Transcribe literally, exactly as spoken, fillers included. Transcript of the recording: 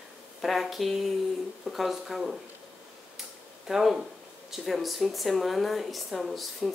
Pra que, por causa do calor. Então, tivemos fim de semana, estamos fim de